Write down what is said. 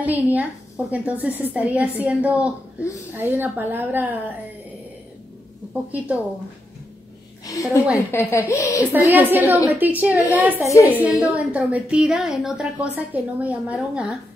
Línea, porque entonces estaría haciendo, hay una palabra un poquito, pero bueno, estaría siendo metiche, ¿verdad? Estaría siendo entrometida en otra cosa que no me llamaron a.